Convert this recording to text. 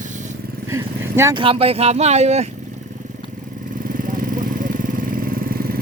ย่างขามไปขามมาอยู่เลย